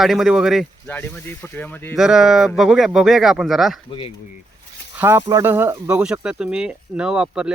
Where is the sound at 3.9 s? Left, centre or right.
Centre.